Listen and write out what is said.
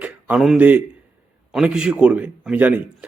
আনন্দে অনেক কিছুই করবে, আমি জানি।